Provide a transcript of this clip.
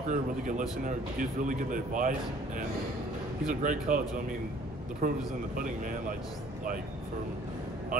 Really good listener, gives really good advice, and he's a great coach. I mean, the proof is in the pudding, man. Like from